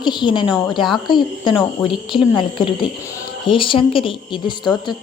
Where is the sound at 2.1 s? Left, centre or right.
Centre.